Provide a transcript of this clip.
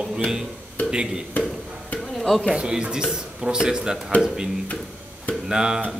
Doing dege. Okay. So it's this process that has been now.